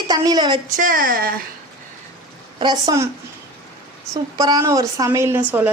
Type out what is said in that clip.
தண்ணியில் வச்ச ரசம் சூப்பரான ஒரு சமையல்னு சொல்லலாம்.